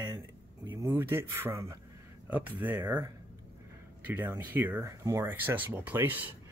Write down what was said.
And we moved it from up there to down here, a more accessible place.